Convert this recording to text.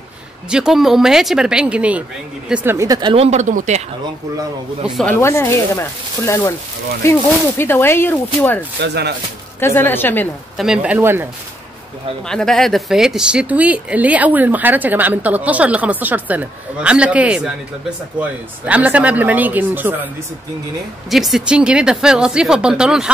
دي كم امهاتي ب 40 جنيه. 40 جنيه. تسلم إيدك. ألوان برضو متاحة. ألوان كلها موجودة. بصوا ألوانها هي يا جماعة، كل ألوانها. في نجوم وفي دواير وفي ورد، كذا نقشه، كذا نقشه منها. تمام، بالوانها. معانا بقى دفايات الشتوي اللي هي أول المحيرات يا جماعة، من 13 ل 15 سنة. عامله كام؟ يعني تلبسها كويس. عامله كام قبل ما نيجي نشوف؟ مثلا دي 60 جنيه. دي ب 60 جنيه، دفايه لطيفة ببنطلون.